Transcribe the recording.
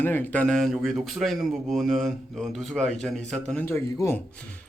일단은 여기 녹슬어 있는 부분은 누수가 이전에 있었던 흔적이고.